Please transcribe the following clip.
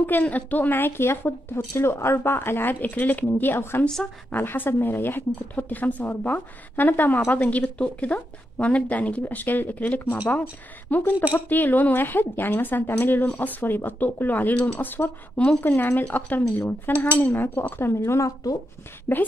ممكن الطوق معاكي ياخد تحطي له 4 العاب اكريليك من دي أو 5 على حسب ما يريحك، ممكن تحطي 5 و4. هنبدأ مع بعض نجيب الطوق كده وهنبدأ نجيب اشكال الاكريليك مع بعض. ممكن تحطي لون واحد، يعني مثلا تعملي لون أصفر يبقى الطوق كله عليه لون أصفر، وممكن نعمل أكتر من لون. فأنا هعمل معاكم أكتر من لون على الطوق بحيث.